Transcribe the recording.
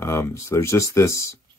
So there's just this